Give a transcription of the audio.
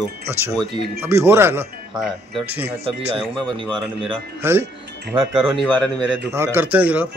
अच्छा। वो चीज अभी हो रहा है ना? हाँ, दर्द तो है, तभी आया हूँ मैं। निवारण मेरा है जी? मैं करो निवारण मेरे दुख का। हाँ करते हैं जरा।